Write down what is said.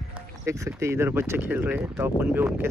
देख सकते हैं, इधर बच्चे खेल रहे हैं, तो अपन भी उनके।